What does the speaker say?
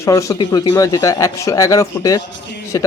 সরস্বতী প্রতিমা, যেটা 111 ফুটের, সেটা।